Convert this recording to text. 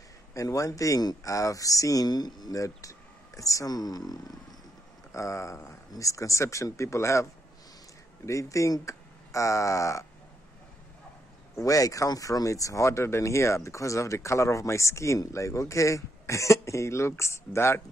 And one thing I've seen that some misconception people have, they think where I come from it's hotter than here because of the color of my skin. Like, okay, he looks dark.